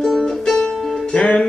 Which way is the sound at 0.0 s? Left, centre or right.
Centre.